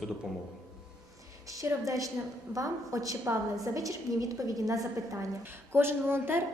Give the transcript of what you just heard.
Допомогу. Щиро вдячна вам, отче Павле, за вичерпні відповіді на запитання. Кожен волонтер.